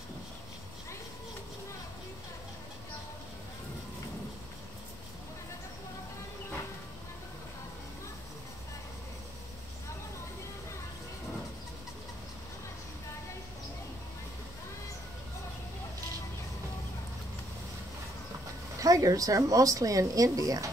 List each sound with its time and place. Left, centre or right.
18.8 s speech: right